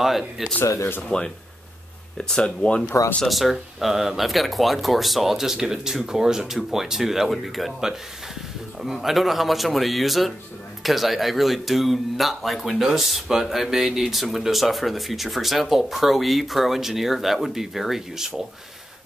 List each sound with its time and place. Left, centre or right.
0.4 s speech: centre
1.0 s speech: centre
3.3 s speech: centre